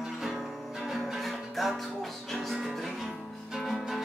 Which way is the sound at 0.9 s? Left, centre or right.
Centre.